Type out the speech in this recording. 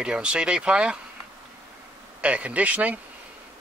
Radio and CD player, air conditioning.